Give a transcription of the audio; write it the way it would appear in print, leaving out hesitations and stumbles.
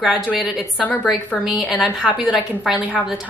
Graduated, it's summer break for me, and I'm happy that I can finally have the time.